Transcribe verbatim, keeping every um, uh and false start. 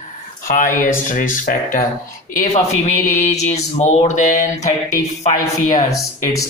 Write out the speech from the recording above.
Highest risk factor. If a female age is more than thirty-five years, it's